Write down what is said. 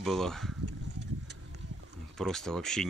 Было просто вообще.